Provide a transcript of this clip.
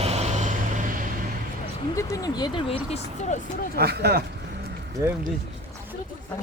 윤 대표님, 얘들 왜 이렇게 쓰러져 있어요? 예, 이제.